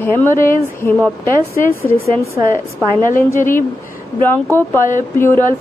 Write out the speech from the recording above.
hemorrhage, hemoptysis, recent spinal injury, bronchopleural